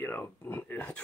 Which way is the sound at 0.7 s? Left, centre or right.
Centre.